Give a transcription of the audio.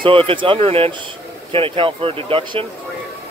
So if it's under an inch, can it count for a deduction?